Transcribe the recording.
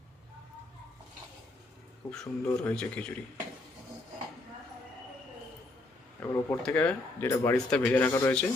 খুব সুন্দর হয়েছে খিচুড়ি। এবার ওপর থেকে যেটা বেরেস্তা ভেজে রাখা রয়েছে।